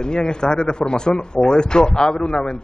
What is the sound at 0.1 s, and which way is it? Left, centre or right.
A woman's voice, left.